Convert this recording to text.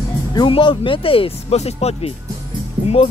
E o movimento é esse, vocês podem ver. O movimento.